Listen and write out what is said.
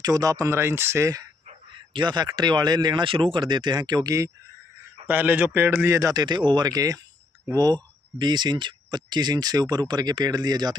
14-15 inch से जो है फैक्ट्री वाले लेना शुरू कर देते हैं, क्योंकि पहले जो पेड़ लिए जाते थे ओवर के वो 20 इंच 25 इंच से ऊपर ऊपर के पेड़ लिए जाते।